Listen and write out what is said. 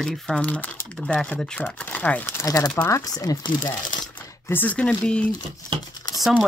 From the back of the truck. All right, I got a box and a few bags. This is going to be somewhat